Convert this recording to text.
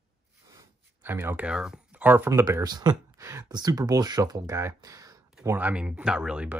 I mean, okay, are from the Bears. The Super Bowl Shuffle guy. Well, I mean, not really, but.